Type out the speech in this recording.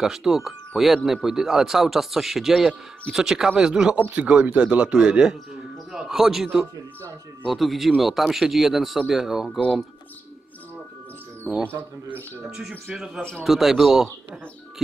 Sztuk, po jednej, ale cały czas coś się dzieje. I co ciekawe, jest dużo obcych gołębi tutaj dolatuje, nie? Chodzi tu, o tu widzimy, o tam siedzi jeden sobie, o gołąb. O. Jak Krzysiu przyjeżdża, to zawsze Tutaj było.